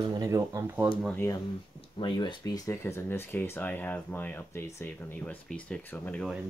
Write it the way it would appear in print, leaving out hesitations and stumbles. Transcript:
I'm gonna go unplug my USB stick, because in this case I have my update saved on the USB stick, so I'm gonna go ahead and